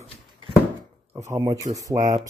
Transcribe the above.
of how much your flaps.